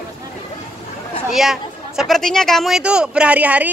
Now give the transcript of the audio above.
Iya, sepertinya kamu itu berhari-hari.